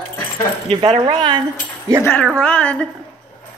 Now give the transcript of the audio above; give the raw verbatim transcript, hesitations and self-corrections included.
You better run. You better run.